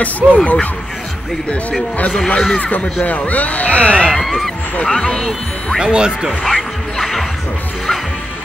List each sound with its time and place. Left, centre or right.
0.2 s speech: right
1.5 s speech: left
4.0 s speech: centre
5.8 s speech: right
6.4 s music: centre